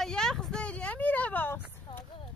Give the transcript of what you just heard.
یخ زدی امیر عباس.